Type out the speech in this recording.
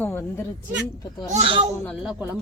வந்துருச்சு. இப்போ திறந்து பார்ப்போம். நல்லா குழம்பு.